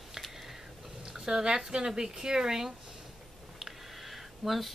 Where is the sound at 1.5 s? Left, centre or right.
Centre.